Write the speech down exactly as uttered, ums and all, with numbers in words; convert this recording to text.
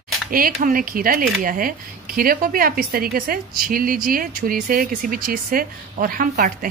एक हमने खीरा ले लिया है। खीरे को भी आप इस तरीके से छील लीजिए छुरी से या किसी भी चीज़ से, और हम काटते हैं।